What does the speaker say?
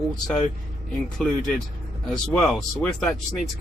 Auto included as well. So with that, just need to